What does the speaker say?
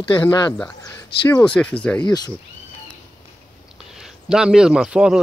Alternada. Se você fizer isso, da mesma forma,